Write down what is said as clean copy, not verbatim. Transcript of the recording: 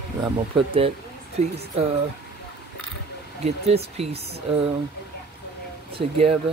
I'm gonna put that piece, get this piece together.